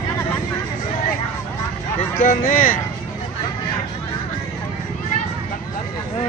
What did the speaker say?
Cái chân ấy.